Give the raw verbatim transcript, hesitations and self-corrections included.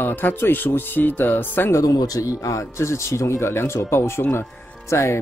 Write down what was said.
呃，他最熟悉的三个动作之一啊，这是其中一个，两手抱胸呢，在。